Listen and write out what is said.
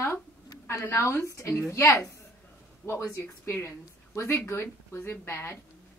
Unannounced? And if yes, what was your experience? Was it good? Was it bad?